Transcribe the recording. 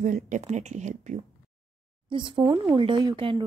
Will definitely help you. This phone holder you can